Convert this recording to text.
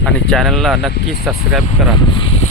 आणि चॅनलला नक्की सबस्क्राईब करा.